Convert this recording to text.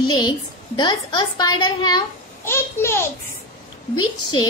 Legs does a spider have? 8 legs. Which shape?